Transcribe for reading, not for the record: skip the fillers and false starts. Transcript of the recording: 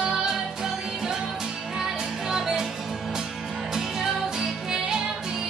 Well, he knows he had it coming. He knows he can't be.